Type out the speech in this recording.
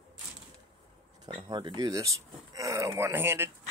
Kind of hard to do this one-handed.